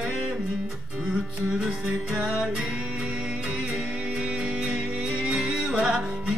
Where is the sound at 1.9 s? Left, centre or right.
Right.